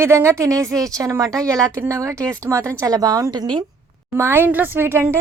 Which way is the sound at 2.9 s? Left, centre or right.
Right.